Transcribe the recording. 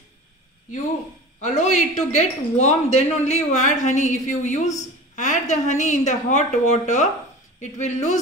You allow it to get warm, then only you add honey. If you add the honey in the hot water, it will lose.